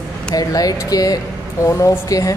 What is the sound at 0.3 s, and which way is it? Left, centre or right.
Speech, left.